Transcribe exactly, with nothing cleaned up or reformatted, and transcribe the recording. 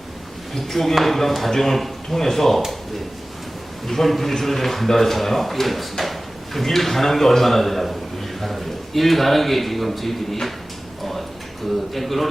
그쪽의 그런 과정을 통해서 네. 혈 분유처럼 좀 간다 그랬잖아요. 예, 맞습니다. 그럼 일 가는 게 얼마나 되냐고, 일 가는 게. 일 가는 게 지금 저희들이 어, 그 탱크로리.